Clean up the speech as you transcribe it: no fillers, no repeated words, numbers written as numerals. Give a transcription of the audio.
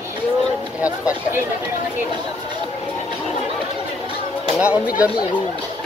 Hotpot. Pangaon mi gami ron.